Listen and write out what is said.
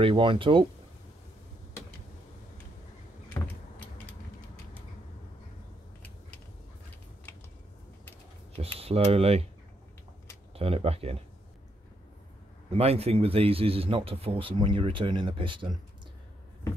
Rewind tool. Just slowly turn it back in. The main thing with these is not to force them when you're returning the piston.